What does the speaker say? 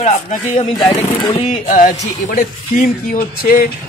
আপনাকেই আমি ডাইরেক্টলি বলি যে এবারে থিম কি হচ্ছে।